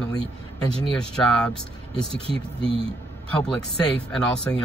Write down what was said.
Engineers' jobs is to keep the public safe and also,